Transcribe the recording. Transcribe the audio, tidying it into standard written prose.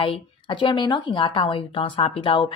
အကျွန် မေနော်ခင်က တာဝန်ယူတင်ဆက်ပီးလားဖို့ ဖြ